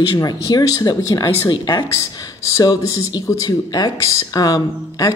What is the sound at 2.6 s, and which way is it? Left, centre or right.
Speech, left.